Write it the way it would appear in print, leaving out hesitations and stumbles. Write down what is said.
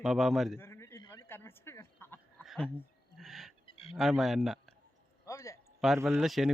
మా బామ్మరిది, మా అన్న పారుపల్లిలో శని.